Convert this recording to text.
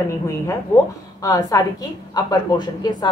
बनी हुई है वो साड़ी की अपर पोर्शन के साथ।